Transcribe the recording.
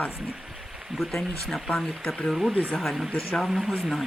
Ботанічна пам'ятка природи загальнодержавного значення.